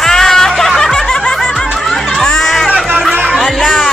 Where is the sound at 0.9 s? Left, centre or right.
Centre.